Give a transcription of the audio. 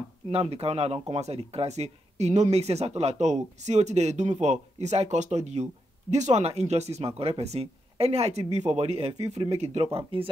Nnamdi Kanu now don come outside dey cry say e no make sense at all at all o. See wetin dem dey do me for inside custody o. This one na injustice, my correct person. Anyhow e be for body, feel free make you drop am inside.